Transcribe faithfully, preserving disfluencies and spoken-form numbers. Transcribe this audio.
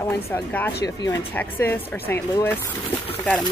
One, so I got you if you're in Texas or Saint Louis. I got a